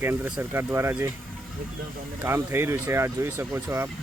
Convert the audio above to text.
કેન્દ્ર સરકાર દ્વારા જે કામ થઈ રહ્યું છે, આ જોઈ શકો છો આપ.